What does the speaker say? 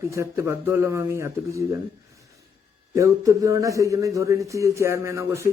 ছাড়তে বাধ্য হলাম আমি, এত কিছু জানি। কেউ উত্তর দিল না, সেই জন্যই ধরে নিচ্ছি যে চেয়ারম্যান অবশ্যই।